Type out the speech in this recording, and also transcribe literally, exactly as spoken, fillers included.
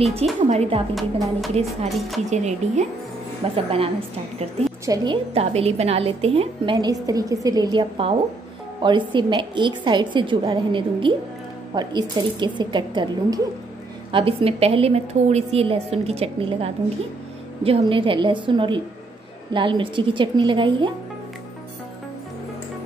लीजिए, हमारी दाबेली बनाने के लिए सारी चीज़ें रेडी हैं। बस अब बनाना स्टार्ट करते हैं। चलिए दाबेली बना लेते हैं। मैंने इस तरीके से ले लिया पाव और इसे मैं एक साइड से जुड़ा रहने दूंगी और इस तरीके से कट कर लूँगी। अब इसमें पहले मैं थोड़ी सी लहसुन की चटनी लगा दूंगी, जो हमने लहसुन और लाल मिर्ची की चटनी लगाई है।